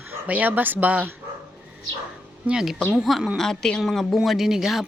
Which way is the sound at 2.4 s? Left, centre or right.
Centre.